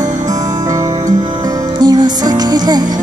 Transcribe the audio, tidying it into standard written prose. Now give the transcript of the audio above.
庭先で。